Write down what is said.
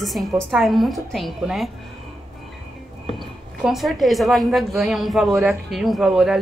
Sem postar é muito tempo, né? Com certeza ela ainda ganha um valor aqui, um valor ali.